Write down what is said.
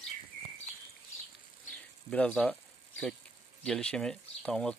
Biraz daha kök gelişimi tamamladıktan